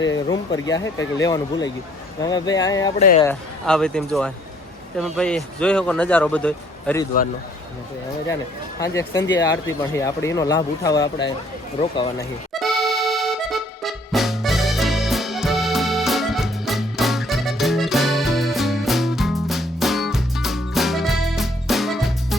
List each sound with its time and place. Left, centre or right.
0.3 s speech: centre
3.0 s speech: left
3.2 s speech: centre
9.0 s speech: centre
12.5 s accordion: centre